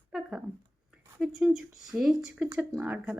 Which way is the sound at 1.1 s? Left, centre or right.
Centre.